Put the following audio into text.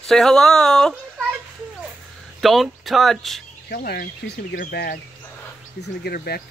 Say hello. Don't touch. She'll learn. She's going to get her bag. She's going to get her back.